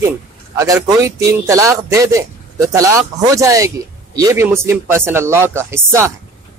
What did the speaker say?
अगर कोई 3 तलाक दे दे तो तलाक हो जाएगी। ये भी मुस्लिम पर्सनल लॉ का हिस्सा है।